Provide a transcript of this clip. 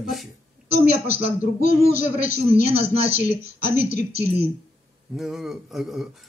Потом я пошла к другому уже врачу, мне назначили амитриптилин. Ну,